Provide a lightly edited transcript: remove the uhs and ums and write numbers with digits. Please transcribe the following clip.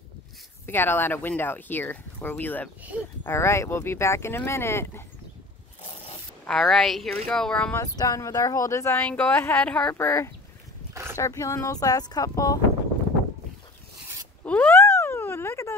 We got a lot of wind out here where we live. All right, we'll be back in a minute. All right, here we go. We're almost done with our whole design. Go ahead, Harper. Start peeling those last couple. Woo! Look at